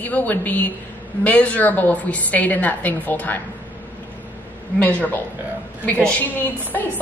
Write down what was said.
Eva would be miserable if we stayed in that thing full time. Miserable. Yeah. Because she needs space.